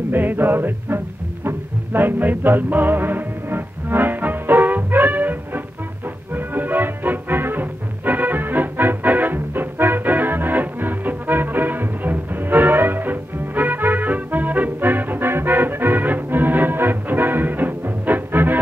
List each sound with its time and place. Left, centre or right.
0.1 s music: right